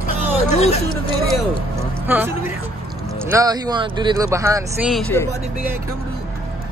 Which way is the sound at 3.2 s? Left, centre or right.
Centre.